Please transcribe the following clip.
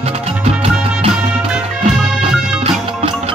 (no speech)